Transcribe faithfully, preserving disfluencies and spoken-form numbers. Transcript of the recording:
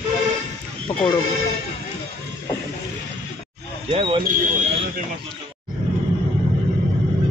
पकौड़ों की। जय भोले की।